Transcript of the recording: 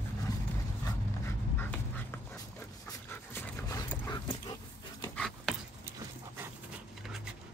(no speech)